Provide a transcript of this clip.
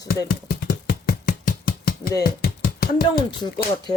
수대병. 근데 한 병은 줄 것 같아요.